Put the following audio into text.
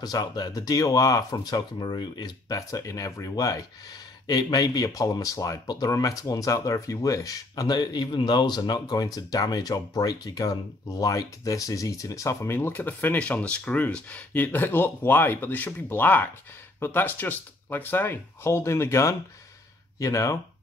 Out there. The DOR from Tokyo Marui is better in every way. It may be a polymer slide, but there are metal ones out there if you wish. And even those are not going to damage or break your gun like this is eating itself. I mean, look at the finish on the screws. They look white, but they should be black. But that's just, like I say, holding the gun, you know.